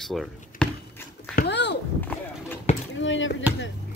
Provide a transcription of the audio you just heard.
Whoa! Even though I never did that.